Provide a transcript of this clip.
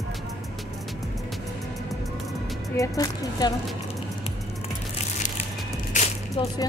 Y esto es chícharo.